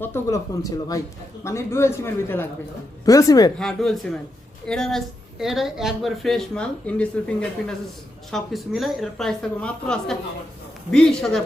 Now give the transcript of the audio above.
কতগুলো ফোন ছিল ভাই, মানে ডুয়েল সিমের ভিতরে লাগবে। ডুয়েল সিমের? হ্যাঁ, ডুয়েল সিমের। এটা একবার ফ্রেশ মাল, ইনডিসপ্লে ফিঙ্গারপ্রিন্ট আছে, সব কিছু মিলাই এটার প্রাইস থাকবে মাত্র আজকে 20,000।